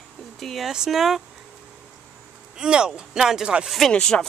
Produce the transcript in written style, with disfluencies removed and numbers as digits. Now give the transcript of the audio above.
The DS now? No, not until I finish off.